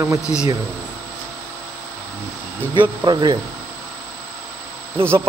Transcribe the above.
Ароматизирование. Идет прогрев. Ну, за